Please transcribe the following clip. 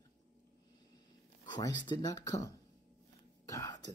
Christ did not come. God did